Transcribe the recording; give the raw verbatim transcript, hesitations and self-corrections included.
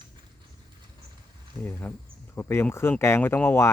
นี่ครับเขาเตรียมเครื่องแกงไว้ตั้งเมื่อวาน